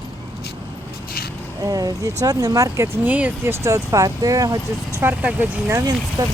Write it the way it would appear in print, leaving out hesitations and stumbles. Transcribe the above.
Wieczorny market nie jest jeszcze otwarty, choć jest czwarta godzina, więc pewnie.